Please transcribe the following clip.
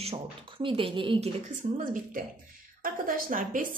Olduk. Mide ile ilgili kısmımız bitti. Arkadaşlar, besin